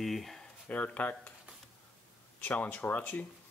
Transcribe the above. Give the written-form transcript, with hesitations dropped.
The AirTact Challenge Huarache.